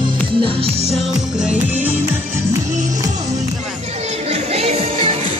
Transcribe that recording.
Наша Україна.